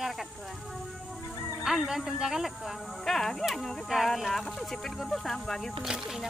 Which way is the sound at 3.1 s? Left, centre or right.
Centre.